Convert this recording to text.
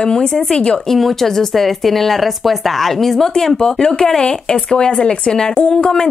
Muy sencillo y muchos de ustedes tienen la respuesta al mismo tiempo, lo que haré es que voy a seleccionar un comentario.